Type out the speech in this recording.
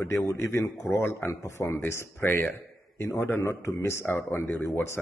They would even crawl and perform this prayer in order not to miss out on the rewards.